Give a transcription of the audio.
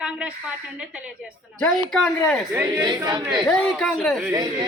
Congress party నుండి తెలియజేస్తున్నాం. జై కాంగ్రెస్, జై కాంగ్రెస్.